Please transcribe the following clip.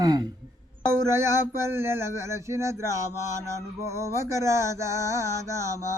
ఔరయ పల్లెల వెలసిన ద్రామాననుభోవకరాదా దామా.